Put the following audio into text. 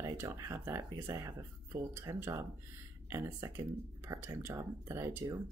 I don't have that because I have a full-time job and a second part-time job that I do.